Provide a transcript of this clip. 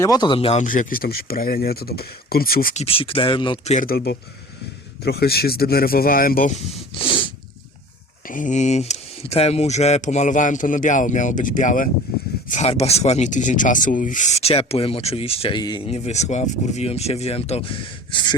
Nie, bo to tam miałem że jakieś tam szpreje, nie? To tam końcówki psiknąłem na odpierdol, bo trochę się zdenerwowałem, bo temu, że pomalowałem to na biało, miało być białe. Farba schła mi tydzień czasu w ciepłym oczywiście i nie wyschła. Wkurwiłem się, wziąłem to z